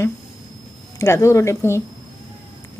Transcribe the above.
Enggak turu nek bengi.